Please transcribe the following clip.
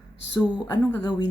So, anong gagawin?